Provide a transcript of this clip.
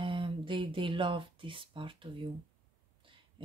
They love this part of you.